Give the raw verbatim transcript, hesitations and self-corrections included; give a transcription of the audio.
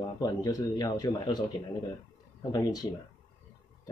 啊，不然你就是要去买二手品来那个碰碰运气嘛。